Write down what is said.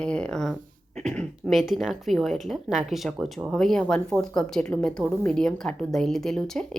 મેથી નાખવી હોય એટલે નાખી શકો છો. હવે અહીંયા 1/4 કપ જેટલું મેં થોડું મીડિયમ ખાટું દહીં લીધેલું છે.